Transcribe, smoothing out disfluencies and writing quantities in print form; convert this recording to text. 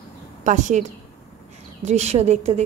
পাশের দৃশ্য দেখতে।